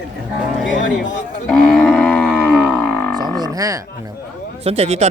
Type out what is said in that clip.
25,000นะครับ สนใจติดต่อ